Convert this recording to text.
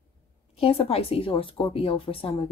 Cancer, Pisces, or Scorpio for some of